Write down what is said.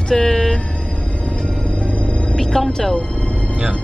De Picanto. Ja.